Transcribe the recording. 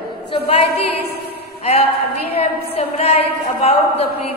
So by this we have summarized about the